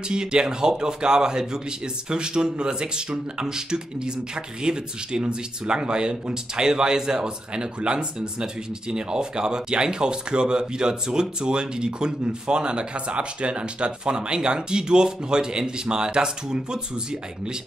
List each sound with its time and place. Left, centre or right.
0.1 s speech: right